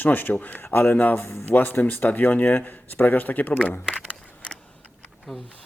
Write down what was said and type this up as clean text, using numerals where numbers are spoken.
Ale na własnym stadionie sprawiasz takie problemy.